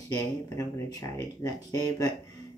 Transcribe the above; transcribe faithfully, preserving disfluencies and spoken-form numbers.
Today, but I'm gonna try to do that today. But